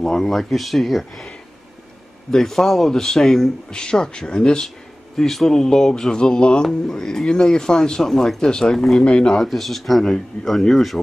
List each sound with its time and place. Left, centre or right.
0.0 s speech: centre
2.3 s speech: centre
8.0 s speech: centre
8.4 s speech: centre
8.7 s speech: centre
9.0 s speech: left
9.3 s speech: centre